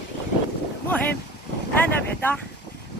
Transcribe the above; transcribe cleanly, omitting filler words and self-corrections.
المهم أنا بعدا.